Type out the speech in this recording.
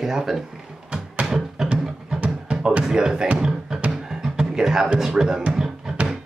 It happen. Oh, this is the other thing. You gotta have this rhythm.